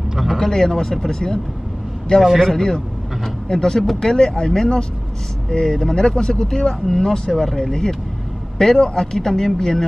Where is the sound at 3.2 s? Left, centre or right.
Centre.